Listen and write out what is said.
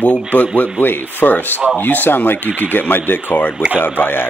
Well, but wait, first, you sound like you could get my dick hard without Viagra.